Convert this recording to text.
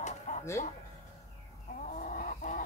Ne?